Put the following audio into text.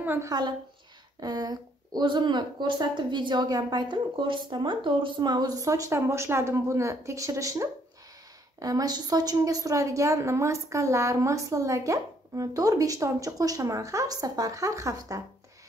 Man hali o'zimni ko'rsatib video olgan paytim ko'rsataman. To'g'risi, man o'zi sochdan boshladim buni tekshirishni. Mana shu sochimga suradigan maskalar, масло larga 4-5 tomchi qo'shaman har safar, har hafta.